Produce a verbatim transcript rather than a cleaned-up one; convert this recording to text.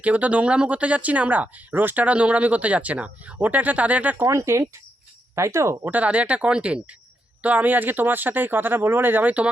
কেউ তো নোংরামো করতে যাচ্ছি না আমরা, রোস্টাররা নোংরামি করতে যাচ্ছে না। ওটা একটা তাদের একটা কন্টেন্ট, তাই তো? ওটা তাদের একটা কন্টেন্ট। তো আমি আজকে তোমার সাথে এই কথাটা বলবো বলে আমি তোমাকে।